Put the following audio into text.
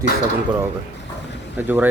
স্থাপন করা হবে। জোড়াই।